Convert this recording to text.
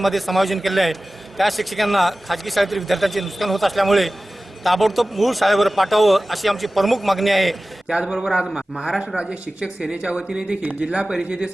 मध्ये समायोजन केले आहे. त्या शिक्षकांना खाजगी शाळेतील विद्यार्थ्यांचे नुकसान होत असल्यामुळे ताबडतोब मूळ शाळेवर पाठवावं अशी आमची प्रमुख मागणी आहे. त्याचबरोबर आज महाराष्ट्र राज्य शिक्षक सेनेच्या वतीने देखील जिल्हा परिषदे.